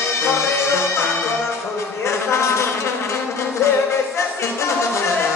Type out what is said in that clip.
Corrido mando a la sorpresa. Se necesita.